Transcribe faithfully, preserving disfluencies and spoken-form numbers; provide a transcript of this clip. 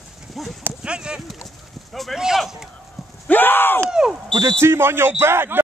Go, baby, go! Go! Put the team on your back.